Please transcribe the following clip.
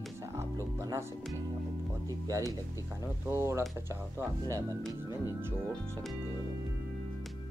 से आप लोग बना सकते हैं और बहुत ही प्यारी लगती खाने में। थोड़ा सा चाहो तो आप लेमन भी इसमें निचोड़ सकते हो।